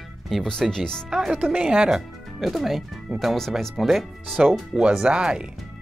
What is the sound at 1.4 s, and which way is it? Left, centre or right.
Speech, right.